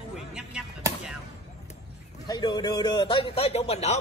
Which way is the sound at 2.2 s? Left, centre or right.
Centre.